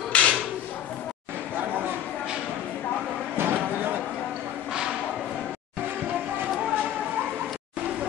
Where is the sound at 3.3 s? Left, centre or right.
Right.